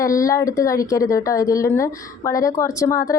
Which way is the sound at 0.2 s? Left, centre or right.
Centre.